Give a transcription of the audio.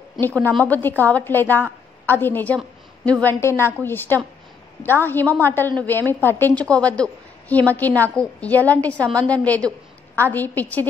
నీకు నమ్మబుద్ధి కావట్లేదా? అది నిజం. నువ్వంటే నాకు ఇష్టం. ఆ హిమ మాటలు నువ్వేమీ పట్టించుకోవద్దు. హిమకి నాకు ఎలాంటి సంబంధం లేదు. అది పిచ్చిది.